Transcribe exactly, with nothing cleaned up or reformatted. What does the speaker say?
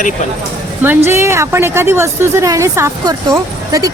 तरी पण. म्हणजे आपण एखादी वस्तू जर ह्याने साफ करतो तर ती.